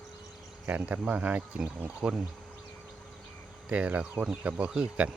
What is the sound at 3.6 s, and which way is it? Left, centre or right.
Speech, right.